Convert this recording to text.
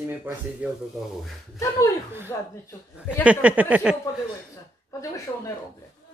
Ними посидел, только год. Та ну їх у задницю. Я ж кажу, красиво подивитися. Подивись, що вони роблять.